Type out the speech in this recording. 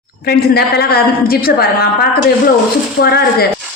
Friends, இந்த பெலாக்கா ஜிப்ஸை பாருங்களேன், பார்க்கவே எவ்வளோ சூப்பராக இருக்குது.